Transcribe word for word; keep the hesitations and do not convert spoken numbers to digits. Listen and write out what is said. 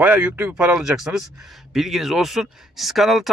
Bayağı yüklü bir para alacaksınız. Bilginiz olsun. Siz kanalı